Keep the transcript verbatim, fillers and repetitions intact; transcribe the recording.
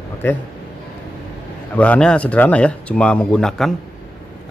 Oke. Bahannya sederhana ya, cuma menggunakan